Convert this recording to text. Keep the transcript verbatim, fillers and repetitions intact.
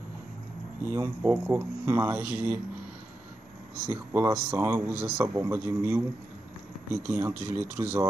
E um pouco mais de circulação. Eu uso essa bomba de mil e quinhentos litros hora.